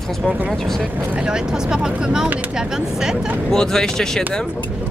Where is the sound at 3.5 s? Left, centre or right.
Centre.